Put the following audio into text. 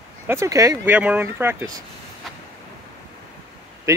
That's okay. We have more room to practice.